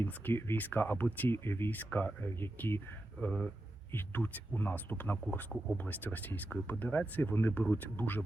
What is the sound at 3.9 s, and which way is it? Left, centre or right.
Speech, left.